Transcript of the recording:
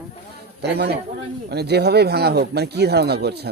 তাহলে মানে মানে যেভাবেই ভাঙা হোক, মানে কি ধারণা করছেন?